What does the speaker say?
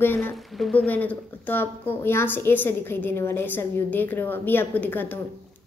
गए ना तो आपको यहाँ से ऐसा दिखाई देने वाला है, ऐसा व्यू देख रहे हो। अभी आपको दिखाता हूँ।